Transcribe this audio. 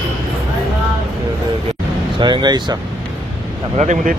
Okay. So ayun guys, oh. Dapat natin mo dito.